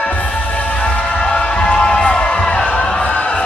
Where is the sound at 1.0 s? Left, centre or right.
Left.